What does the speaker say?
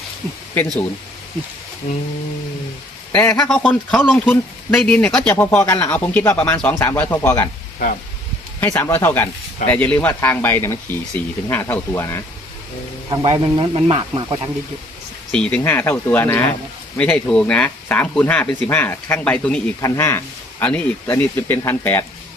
เป็นศูนย์ แต่ถ้าเขาลงทุนในดินเนี่ยก็จะพอๆกันละเอาผมคิดว่าประมาณ200-300เท่าพอกัน ครับ ให้300เท่ากัน ครับ แต่อย่าลืมว่าทางใบเนี่ยมันขี่4 ถึง 5เท่าตัวนะ ทางใบมันมากกว่าทางดินอยู่ 4 ถึง 5เท่าตัวนะ ไม่ใช่ถูกนะ3คูณ5เป็น15ข้างใบตรงนี้อีก1,500อันนี้อีกอันนี้เป็น1,800